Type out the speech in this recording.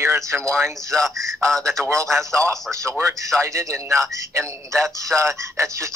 Spirits and wines that the world has to offer. So we're excited, and that's just.